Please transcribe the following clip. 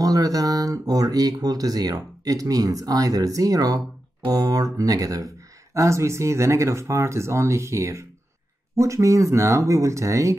Smaller than or equal to 0. It means either 0 or negative. As we see, the negative part is only here, which means now we will take